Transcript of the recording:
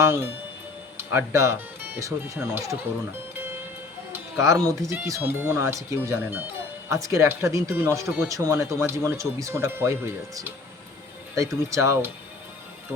আড্ডা এসবের পিছনে নষ্ট করো না। কার মধ্যে যে কী সম্ভাবনা আছে কেউ জানে না। আজকের একটা দিন তুমি নষ্ট করছো মানে তোমার জীবনে 24 ঘন্টা ক্ষয় হয়ে যাচ্ছে। তাই তুমি চাও।